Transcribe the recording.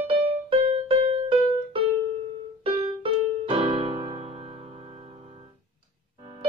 (no speech)